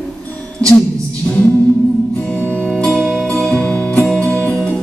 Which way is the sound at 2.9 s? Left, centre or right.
Centre.